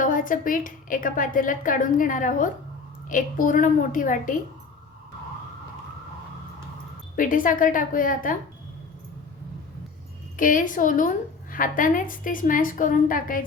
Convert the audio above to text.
गव्हाचं पीठ एका पातेल्यात काढून घेणार आहोत, एक पूर्ण मोठी वाटी. पिठी साखर टाकूया आता. केळी सोलून हातानेच ती स्मॅश करून टाकायची.